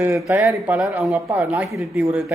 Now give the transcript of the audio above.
தயாரிப்பாளர், அவங்க அப்பா நாகிரெட்டி ஒரு